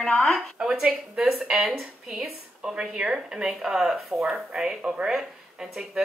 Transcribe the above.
Not. I would take this end piece over here and make a 4, right, over it, and take this.